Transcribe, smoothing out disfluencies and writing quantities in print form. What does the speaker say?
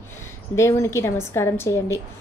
దేవునికి నమస్కారం చేయండి.